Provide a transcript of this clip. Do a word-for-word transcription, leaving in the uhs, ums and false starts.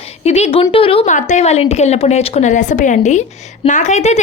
ఇది గుంటూరు మా అత్తయ్య వాళ్ళ ఇంటికి వెళ్ళినప్పుడు నేర్చుకున్న రెసిపీ అండి. నాకైతే.